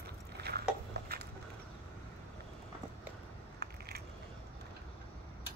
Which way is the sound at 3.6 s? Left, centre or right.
Right.